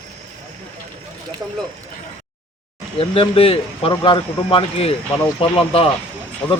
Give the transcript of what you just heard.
గతంలో ఎన్ఎండి ఫరూక్ గారి కుటుంబానికి మన ఉప్పర్లంతా మొదటి.